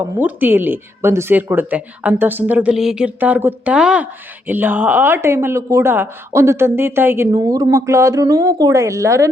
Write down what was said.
ಮೂರ್ತಿಯಲ್ಲಿ ಬಂದು ಸೇರಿಕೊಡುತ್ತೆ. ಅಂಥ ಸಂದರ್ಭದಲ್ಲಿ ಹೇಗಿರ್ತಾರೆ ಗೊತ್ತಾ? ಎಲ್ಲ ಟೈಮಲ್ಲೂ ಕೂಡ ಒಂದು ತಂದೆ ತಾಯಿಗೆ 100 ಮಕ್ಕಳಾದ್ರೂ ಕೂಡ ಎಲ್ಲರನ್ನೂ.